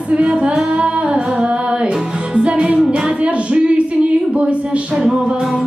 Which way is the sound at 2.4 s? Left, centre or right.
Right.